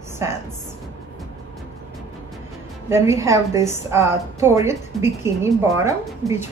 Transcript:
Sense. Then we have this Torrid bikini bottom, beach